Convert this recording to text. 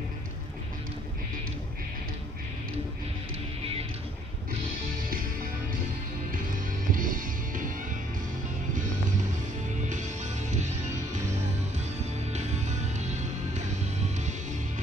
(no speech)